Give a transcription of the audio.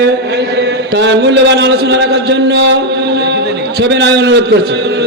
তার মূল্যবান আলোচনা রাখার জন্য সবিনয় অনুরোধ করছি।